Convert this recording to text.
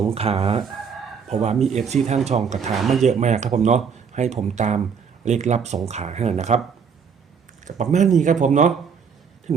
งขลา เพราะว่ามี FC ทางช่องกระถามมาเยอะมากครับผมเนาะให้ผมตามเลขลับสงขลาให้หน่อยนะครับ ก็ประมาณนี้ครับผมเนาะ